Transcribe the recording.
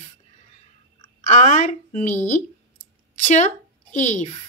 Army, ch, if.